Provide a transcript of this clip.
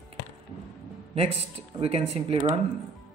Next, we can simply run.